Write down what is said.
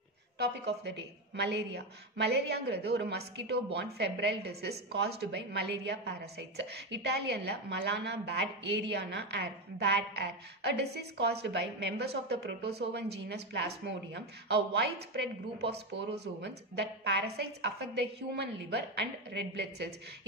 Topic of the day, malaria. மலேரியாங்கிறது ஒரு mosquito borne febrile disease caused by malaria parasites. இட்டாலியனில் மலானா bad, ஏரியானா air, bad air. A disease caused by members of the protozoan genus Plasmodium, a widespread group of sporozoans that parasites affect the human liver and red blood cells.